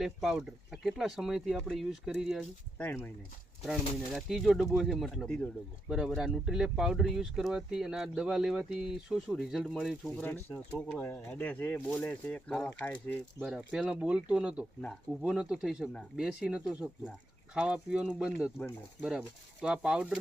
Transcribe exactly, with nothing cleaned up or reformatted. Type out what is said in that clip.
Powder આ કેટલા સમયથી આપણે યુઝ કરી રહ્યા છીએ? ત્રણ મહિને. ત્રણ મહિના. આ ત્રીજો ડબ્બો છે મતલબ? ત્રીજો ડબ્બો. બરાબર. આ ન્યુટ્રીલેફ પાવડર યુઝ કરવાથી અને આ દવા લેવાથી શું શું રિઝલ્ટ મળ્યું છોકરાને? છોકરો હેડે છે, બોલે છે, ખાવા ખાય છે. બરાબર. પહેલા બોલતો નતો? ના. ઊભો નતો થઈ શકતો? બેસી નતો શકતો? ના. ખાવા પીવાનું બંધ હતું? બંધ હતું. બરાબર. તો આ પાવડર.